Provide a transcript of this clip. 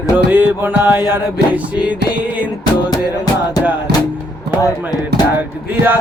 রইব না আর বেশি দিন তোদের মাঝারে। ডাক দিয়া।